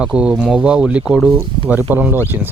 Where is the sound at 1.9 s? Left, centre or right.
Right.